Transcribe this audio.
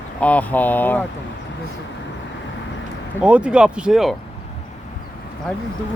아하. 도화동. 그래서 어디가 아프세요? 다리도.